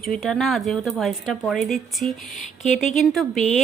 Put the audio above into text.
খিচুড়িটা না যেহেতু ভয়েসটা পরে দিচ্ছি, খেতে কিন্তু বেশ।